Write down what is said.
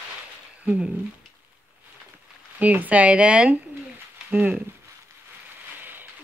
You excited? Yeah.